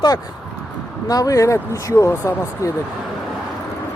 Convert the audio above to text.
Так, на вигляд нічого, самоскидик.